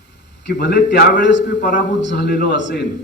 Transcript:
की भले त्यावेळेस मी पराभूत झालेलो असेन.